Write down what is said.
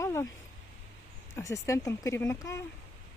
Асистентом керівника.